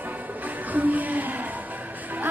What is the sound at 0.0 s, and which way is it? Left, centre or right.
Music, right.